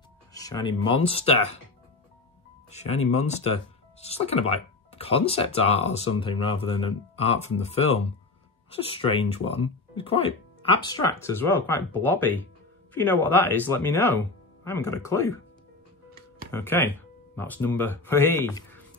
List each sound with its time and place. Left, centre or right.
0.3 s speech: centre
2.7 s speech: centre
16.5 s speech: centre